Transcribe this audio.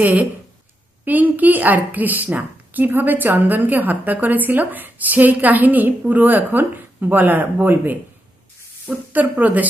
পিঙ্কি আর কৃষ্ণা কিভাবে চন্দনকে হত্যা করেছিল সেই কাহিনী পুরো এখন বলবে। উত্তরপ্রদেশ।